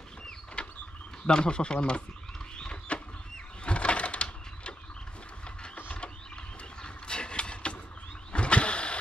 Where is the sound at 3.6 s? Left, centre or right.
Left.